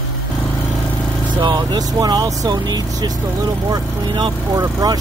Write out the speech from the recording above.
So this one also needs just a little more cleanup or the brush.